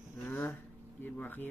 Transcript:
Ha, gir bakayım.